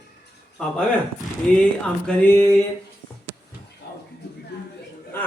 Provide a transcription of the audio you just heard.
આમ આવે એ આમ કરી.